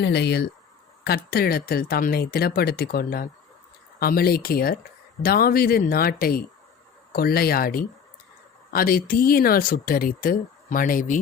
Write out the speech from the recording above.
நிலையில் கர்த்தரிடத்தில் தன்னை திடப்படுத்தி கொண்டான். அமலேக்கியர் தாவீதின் நாட்டை கொள்ளையாடி அதை தீயினால் சுட்டெரித்து மனைவி,